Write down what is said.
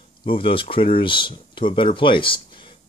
Move those critters to a better place.